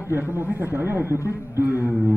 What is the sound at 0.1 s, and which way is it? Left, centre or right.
A man's voice, right.